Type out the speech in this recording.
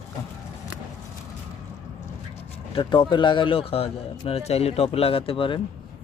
এটা টপে লাগাইলেও খাওয়া যায়, আপনারা চাইলে টপে লাগাতে পারেন।